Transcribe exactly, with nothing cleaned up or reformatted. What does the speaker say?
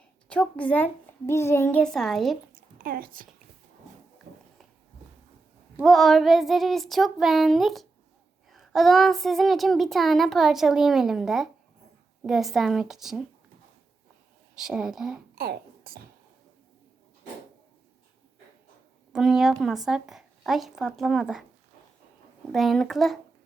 Çok güzel bir renge sahip. Evet. Bu orbezleri biz çok beğendik. O zaman sizin için bir tane parçalayayım elimde. Göstermek için. Şöyle. Evet. Bunu yapmasak. Ay, patlamadı. Dayanıklı.